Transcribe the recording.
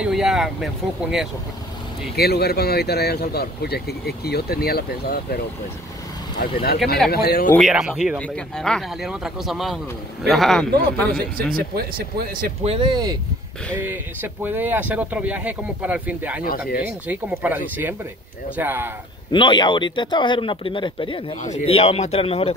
Yo ya me enfoco en eso, pues. ¿Qué lugar van a habitar allá en El Salvador? Pucha, es que yo tenía la pensada, pero pues al final es que mira, pues, hubiéramos ido, hombre. Es que a mí me salieron otra cosa más. Pero, no, pero se puede hacer otro viaje como para el fin de año también, sí, como para diciembre. Sí. O sea, no, y ahorita esta va a ser una primera experiencia, pues, y ya vamos a traer mejores.